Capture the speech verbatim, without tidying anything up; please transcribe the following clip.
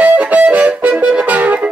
(no speech)